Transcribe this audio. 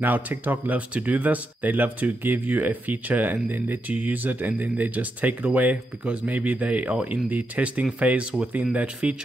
Now, TikTok loves to do this. They love to give you a feature and then let you use it, and then they just take it away because maybe they are in the testing phase within that feature.